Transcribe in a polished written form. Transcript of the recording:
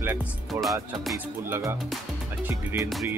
Complex थोड़ा अच्छा peaceful लगा, अच्छी ग्रीनरी।